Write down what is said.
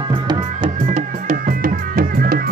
(no speech)